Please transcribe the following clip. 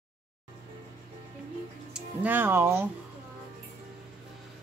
Now,